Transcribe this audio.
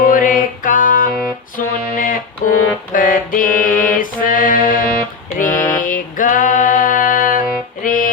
का सुन उपदेश। रे ग रे।